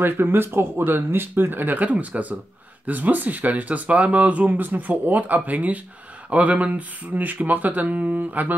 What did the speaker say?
Beispiel Missbrauch oder Nichtbilden einer Rettungsgasse. Das wusste ich gar nicht. Das war immer so ein bisschen vor Ort abhängig. Aber wenn man es nicht gemacht hat, dann hat man